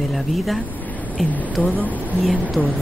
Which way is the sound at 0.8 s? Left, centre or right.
Left.